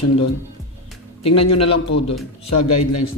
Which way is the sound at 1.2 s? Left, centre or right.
Left.